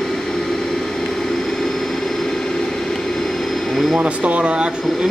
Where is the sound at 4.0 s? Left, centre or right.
Right.